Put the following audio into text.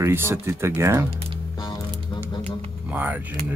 Reset it again. Margin.